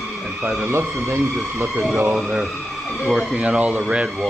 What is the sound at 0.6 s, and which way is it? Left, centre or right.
Speech, right.